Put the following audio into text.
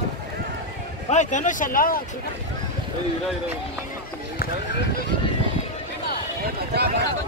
ಧನುಷ್ ಅಲ್ಲ.